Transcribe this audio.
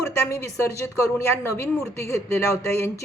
मूर्त्या मी विसर्जित करून या नवीन मूर्ती घेतलेल्या होत्या. यांची.